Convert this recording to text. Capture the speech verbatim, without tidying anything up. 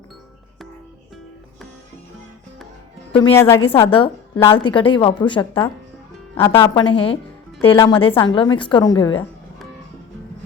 तुम्ही या जागी साधं लाल तिखटही वापरू शकता. आता आपण हे तेलामध्ये चांगलं मिक्स करून घेऊया.